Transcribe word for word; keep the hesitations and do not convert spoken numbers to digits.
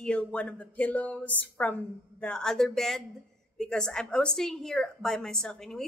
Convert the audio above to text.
One of the pillows from the other bed because I, I was staying here by myself anyway.